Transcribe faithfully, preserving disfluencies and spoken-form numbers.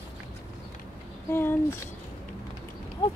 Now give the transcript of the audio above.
And I'll